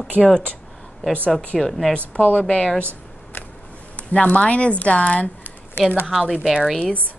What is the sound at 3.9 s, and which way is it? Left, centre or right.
Speech, left.